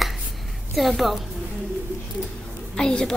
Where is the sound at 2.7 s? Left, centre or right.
Centre.